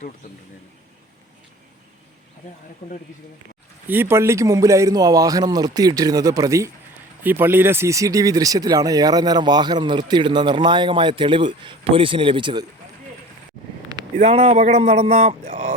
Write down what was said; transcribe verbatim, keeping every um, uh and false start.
ഈ പള്ളിക്ക് മുമ്പിലായിരുന്നു ആ വാഹനം നിർത്തിയിട്ടിരുന്നത് പ്രതി. ഈ പള്ളിയിലെ C C T V ദൃശ്യത്തിലാണ് ഏറെ നേരം വാഹനം നിർത്തിയിടുന്ന നിർണായകമായ തെളിവ് പോലീസിന് ലഭിച്ചത്. ഇതാണ് അപകടം നടന്ന.